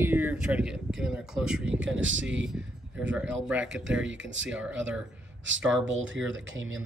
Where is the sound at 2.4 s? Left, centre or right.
Centre.